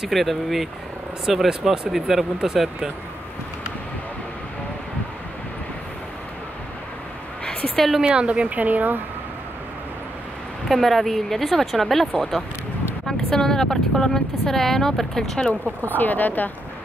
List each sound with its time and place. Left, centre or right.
0.1 s speech: centre
7.7 s speech: centre
8.0 s speech: right
10.7 s speech: centre
15.9 s speech: left